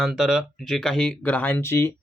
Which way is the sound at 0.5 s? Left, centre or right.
Centre.